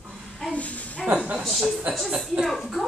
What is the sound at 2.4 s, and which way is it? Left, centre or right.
Speech, centre.